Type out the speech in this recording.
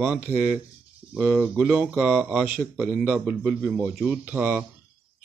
थे। गुलों का आशिक परिंदा बुलबुल भी मौजूद था।